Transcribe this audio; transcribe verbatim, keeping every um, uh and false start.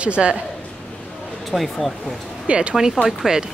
Is it? twenty-five quid. Yeah, twenty-five quid.